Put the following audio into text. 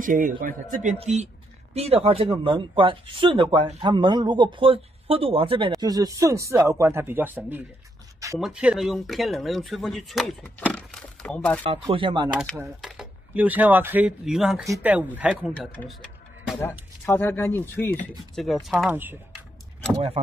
斜也有关系，这边低，低的话，这个门关顺着关，它门如果坡度往这边的，就是顺势而关，它比较省力一点。我们贴了用天冷了，用吹风机吹一吹。我们把拖线板拿出来了，6000瓦可以理论上可以带5台空调同时，把它擦擦干净，吹一吹，这个插上去，往外放。